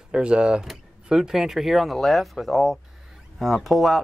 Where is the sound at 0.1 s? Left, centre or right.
Centre.